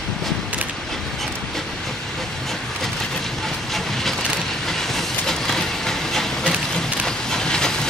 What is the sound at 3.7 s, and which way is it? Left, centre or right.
Vehicle, centre.